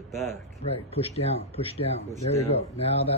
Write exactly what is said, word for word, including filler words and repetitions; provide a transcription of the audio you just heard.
Back. Right, push down, push down. There you Push down. go. Now that.